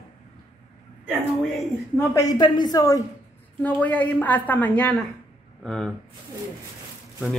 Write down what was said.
Ya no voy a ir. No pedí permiso hoy. No voy a ir hasta mañana. Ah.